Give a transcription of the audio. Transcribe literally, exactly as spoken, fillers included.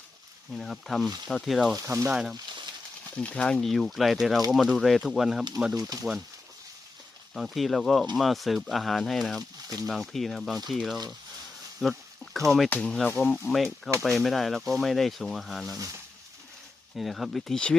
นี่นะครับทำเท่าที่เราทำได้นะครับ ถึงช้างจะอยู่ไกลแต่เราก็มาดูแลทุกวันครับ มาดูทุกวัน บางที่เราก็มาเสิร์ฟอาหารให้นะครับ เป็นบางที่นะครับ บางที่เรา รถเข้าไม่ถึงเราก็ไม่เข้าไปไม่ได้เราก็ไม่ได้ส่งอาหารนะ นี่นะครับ วิถีชีวิต